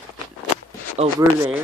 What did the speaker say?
Over there.